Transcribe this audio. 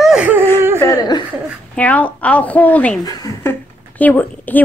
Pet him. Here, I'll hold him. He.